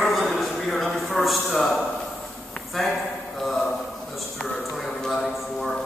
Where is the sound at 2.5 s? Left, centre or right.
Centre.